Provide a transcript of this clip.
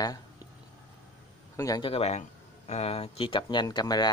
Hướng dẫn cho các bạn truy cập nhanh camera.